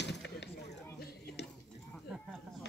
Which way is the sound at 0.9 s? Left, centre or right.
Left.